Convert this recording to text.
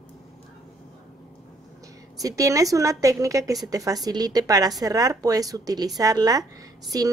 Si tienes una técnica que se te facilite para cerrar, puedes utilizarla. Si